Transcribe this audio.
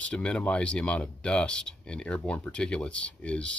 To minimize the amount of dust and airborne particulates is